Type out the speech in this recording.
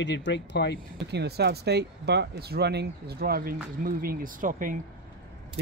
Brake pipe, looking in a sad state, but it's running, it's driving, it's moving, it's stopping.